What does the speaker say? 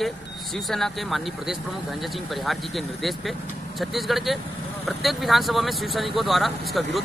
शिवसेना के माननीय प्रदेश प्रमुख धनंजय सिंह परिहार जी के निर्देश पे छत्तीसगढ़ के प्रत्येक विधानसभा में शिवसैनिकों द्वारा इसका विरोध।